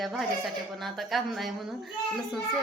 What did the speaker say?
भाजीसाठी पण आता काम नाही म्हणून लसूण.